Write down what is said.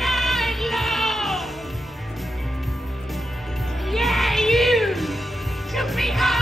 Night long. Yeah, you took me home.